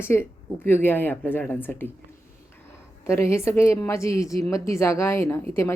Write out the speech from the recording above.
असे उपयोगी आहे आपल्या झाडांसाठी. तर हे सगळे माझी ही जी मधली जागा आहे ना, इथे.